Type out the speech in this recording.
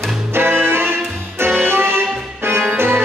(no speech)